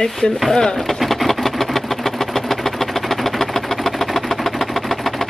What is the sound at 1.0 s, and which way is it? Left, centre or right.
Vehicle, centre.